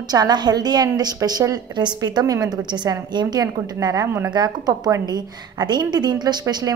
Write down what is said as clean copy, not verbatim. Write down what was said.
చాలా healthy and special రెసిపీతో మీ ముందుకు వచ్చేసాను. ఏమిటి అనుకుంటున్నారా? మునగాకు పప్పు అండి. అదేంటి దీంట్లో స్పెషల్?